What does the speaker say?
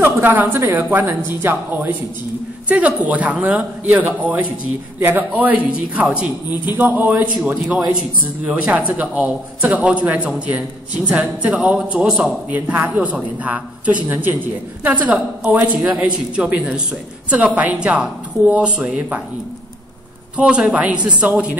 这个葡萄糖这边有个官能基叫 OH 基，这个果糖呢也有个 OH 基，两个 OH 基靠近，你提供 OH，我提供 H，只留下这个 O，这个 O 就在中间，形成这个 O 左手连它，右手连它，就形成键结。那这个 OH 跟 H 就变成水，这个反应叫脱水反应。脱水反应是生物体内。